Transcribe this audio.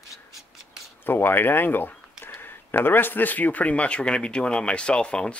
the wide angle. Now the rest of this view pretty much we're going to be doing on my cell phone.